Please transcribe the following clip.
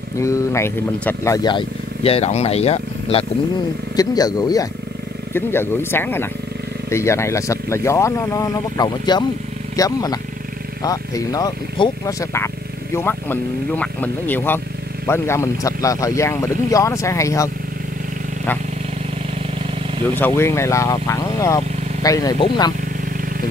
Như này thì mình xịt là giai đoạn này á là cũng 9 giờ rưỡi rồi, 9 giờ rưỡi sáng rồi nè. Thì giờ này là xịt là gió nó bắt đầu nó chớm chớm mà nè. Đó, thì nó thuốc nó sẽ tạp vô mắt mình, vô mặt mình nó nhiều hơn. Bên ra mình xịt là thời gian mà đứng gió nó sẽ hay hơn. Vườn sầu riêng này là khoảng cây này 4 năm. Thì